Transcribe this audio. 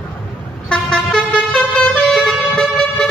(no speech)